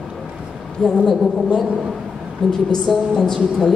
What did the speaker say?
Yang Amat Berhormat Menteri Besar Tan Sri Khalid.